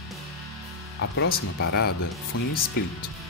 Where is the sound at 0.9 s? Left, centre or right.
Left.